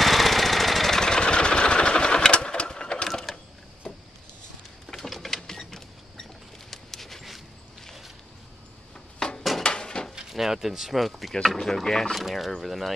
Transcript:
Now it didn't smoke because there was no gas in there over the night.